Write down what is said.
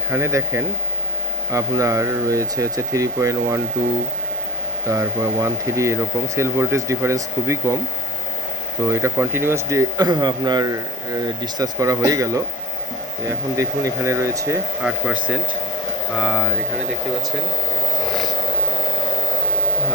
এখানে দেখেন আপনার রয়েছে হচ্ছে 3.12, তারপর 13, এরকম। Sell voltage difference খুবই কম। তো এটা কন্টিনিউয়াস আপনার ডিসচার্জ করা হয়ে গেল। এখন দেখুন এখানে রয়েছে 8%, আর এখানে দেখতে পাচ্ছেন।